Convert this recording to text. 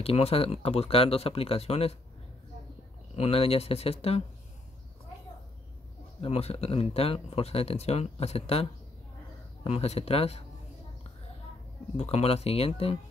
Aquí vamos a buscar dos aplicaciones. Una de ellas es esta. Vamos a habilitar, fuerza de detención, aceptar. Vamos hacia atrás. Buscamos la siguiente.